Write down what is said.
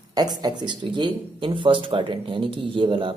X axis, तो ये in first quadrant, यानी कि ये वाला।